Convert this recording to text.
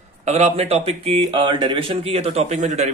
अगर आपने टॉपिक की डेरिवेशन की है तो टॉपिक में जो।